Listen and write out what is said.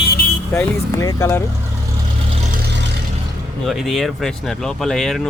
Stylish grey colour. ఇది air freshener, లోపల ఎయిర్ను.